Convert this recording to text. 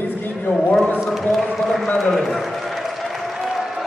Please give your warmest applause for the medalists.